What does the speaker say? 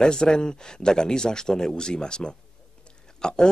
Prezren da ga nizašto ne uzimasmo. A on